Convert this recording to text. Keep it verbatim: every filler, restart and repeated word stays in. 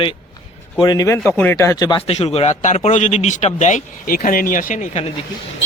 করে নেবেন, তখন এটা হচ্ছে বাজতে শুরু করে। আর তারপরেও যদি ডিস্টার্ব দেয়, এখানে নিয়ে আসেন, এখানে দেখি।